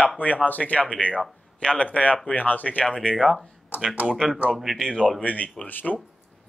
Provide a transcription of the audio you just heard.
आपको यहां से क्या मिलेगा, क्या लगता है आपको यहां से क्या मिलेगा? The total probability is always equals to.